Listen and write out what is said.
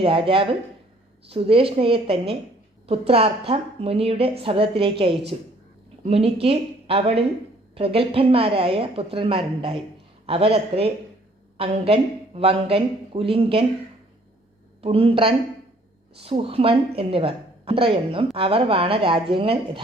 രാജാവ് സുദേഷ്ണയെ തന്നെ പുത്രാർത്ഥം മുനിയുടെ സവിധത്തിലേക്ക് അയച്ചു. മുനിക്ക് അവളിൽ പ്രഗത്ഭന്മാരായ പുത്രന്മാരുണ്ടായി. അവരത്രേ അങ്കൻ, വങ്കൻ, കുലിങ്കൻ, പുണ്ട്രൻ, സുഹ്മൻ എന്നിവർ. എന്നും അവർ വാണ രാജ്യങ്ങൾ.